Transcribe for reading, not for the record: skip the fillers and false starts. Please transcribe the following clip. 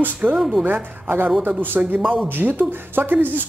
Buscando, né, a garota do sangue maldito, só que eles